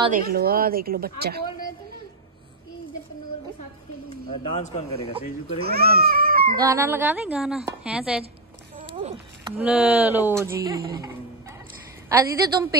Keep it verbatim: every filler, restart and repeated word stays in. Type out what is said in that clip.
आ देख लो, आ देख लो बच्चा। डांस कौन करेगा? सेजू करेगा डांस। गाना लगा दे, गाना है सहज। ले लो जी। अदिति तुम।